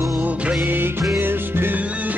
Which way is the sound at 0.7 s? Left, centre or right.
Right.